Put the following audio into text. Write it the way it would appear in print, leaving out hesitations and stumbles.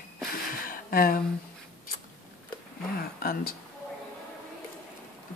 Yeah, and.